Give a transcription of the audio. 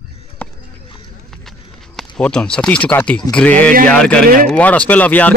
Fourth one Satish to Karthi. Great யாருக்காருங்க, what a spell of.